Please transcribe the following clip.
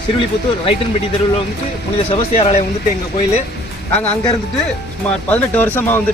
ஸ்ரீவில்லிபுத்தூர் ரைட்டன்பட்டி தெருவில் வந்துட்டு புனித செபஸ்தியார் ஆலயம் வந்துட்டு எங்கள் கோயில். நாங்கள் அங்கே இருந்துட்டு சுமார் 18 வருஷமாக வந்துட்டு.